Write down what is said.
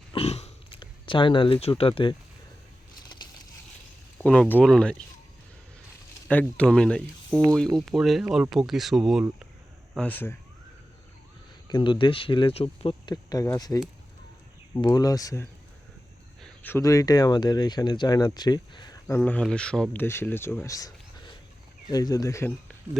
China লিচুটাতে কোনো বোল নাই, একদমই নাই। ওই উপরে অল্প কিছু বোল আছে, কিন্তু দেশি লিচু প্রত্যেকটা গাছেই বোল আছে। শুধু এইটাই আমাদের এখানে চায়না 3, আর না হলে সব দেশি লিচু গাছ। এই যে দেখেন।